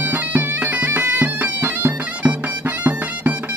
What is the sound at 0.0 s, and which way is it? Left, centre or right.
Bagpipes, right.